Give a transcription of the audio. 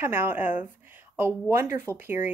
Come out of a wonderful period.